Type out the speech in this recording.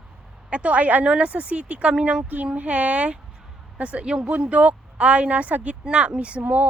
Ito ay ano, nasa city kami ng Gimhae. Yung bundok ay nasa gitna mismo.